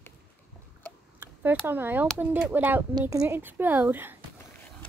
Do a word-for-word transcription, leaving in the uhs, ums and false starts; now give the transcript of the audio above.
First time I opened it without making it explode.